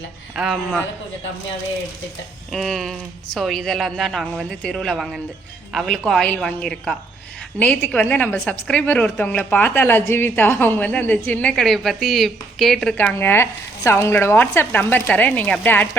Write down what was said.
ஆமாம். அதனால கொஞ்சம் கம்மியாகவே எடுத்துட்டேன். ஸோ இதெல்லாம் தான் நாங்கள் வந்து தெருவில் வாங்கினது. அவளுக்கும் ஆயில் வாங்கியிருக்கா. நேற்றுக்கு வந்து நம்ம சப்ஸ்கிரைபர் ஒருத்தவங்கள பார்த்தாலா ஜீவிதா, அவங்க வந்து அந்த சின்ன கடையை பற்றி கேட்டிருக்காங்க. ஸோ அவங்களோட வாட்ஸ்அப் நம்பர் தரேன், நீங்கள் அப்படியே ஆட்.